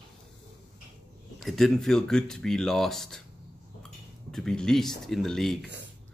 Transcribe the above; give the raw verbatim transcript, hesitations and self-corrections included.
It didn't feel good to be last, to be least in the league.